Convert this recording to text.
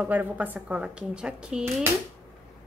Agora eu vou passar cola quente aqui.